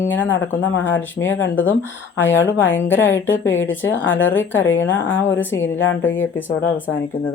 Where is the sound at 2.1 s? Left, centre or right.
Left.